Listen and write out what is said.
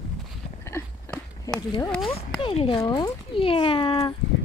Hello, hello, yeah.